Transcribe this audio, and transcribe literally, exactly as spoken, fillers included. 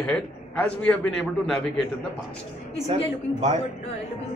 Ahead as we have been able to navigate in the past. Sir, Is India looking by- forward, uh, looking